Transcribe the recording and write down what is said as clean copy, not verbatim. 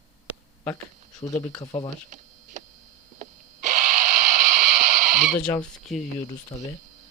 Bak, şurada bir kafa var. Burada jumpscare yiyoruz tabi.